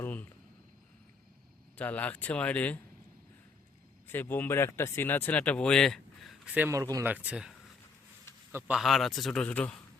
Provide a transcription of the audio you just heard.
দারুণ যা লাগছে মাইরে, সেই বোম্বের একটা সিন আছে না একটা বইয়ে, সেম ওরকম লাগছে। পাহাড় আছে ছোট ছোট।